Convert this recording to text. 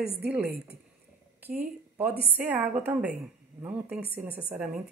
De leite, que pode ser água também, não tem que ser necessariamente.